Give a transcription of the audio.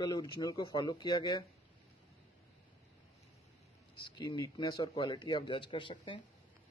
Original को follow किया गया। इसकी नीटनेस और क्वालिटी आप जज कर सकते हैं।